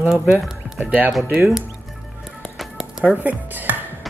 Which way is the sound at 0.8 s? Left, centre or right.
Centre.